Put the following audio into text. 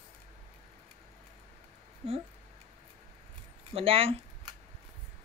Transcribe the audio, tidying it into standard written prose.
หมดยัง